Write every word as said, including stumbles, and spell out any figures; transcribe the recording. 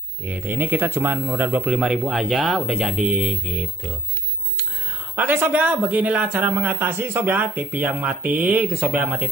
Gitu. Ini kita cuma modal dua puluh lima ribu aja udah jadi gitu. Oke sob ya, beginilah cara mengatasi sob ya T V yang mati itu sob ya, mati.